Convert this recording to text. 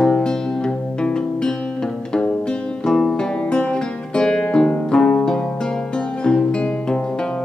(no speech)